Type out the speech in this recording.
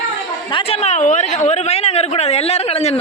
நாச்சம்மா, ஒரு பையன் அங்கே இருக்கக்கூடாது, எல்லாரும் கலைஞ்சிடணும்.